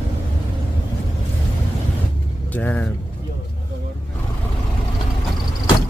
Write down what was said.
Damn.